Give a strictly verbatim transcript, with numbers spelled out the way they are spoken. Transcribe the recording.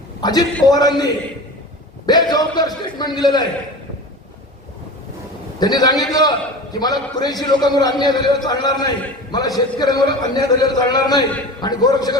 अजित पवारांनी बेजबाबदार स्टेटमेंट दिलेलं आहे. त्यांनी सांगितलं की मला कुरेशी लोकांवर अन्याय झालेला चालणार नाही, मला शेतकऱ्यांवर अन्याय झालेला चालणार नाही आणि गोरक्षक.